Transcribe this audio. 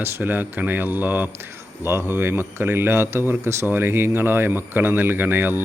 ഹാസിലാക്കണേ അല്ലാ. അള്ളാഹുവെ, മക്കളില്ലാത്തവർക്ക് സ്വാലിഹീങ്ങളായ മക്കളെ നൽകണേ അല്ലാ.